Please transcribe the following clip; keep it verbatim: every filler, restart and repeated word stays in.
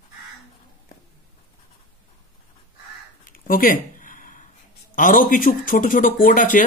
ওকে, আরও কিছু ছোট ছোট কোড আছে।